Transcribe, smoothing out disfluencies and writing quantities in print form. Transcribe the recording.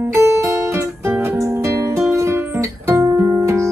(no speech)